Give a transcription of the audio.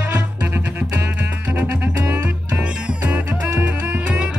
(no speech)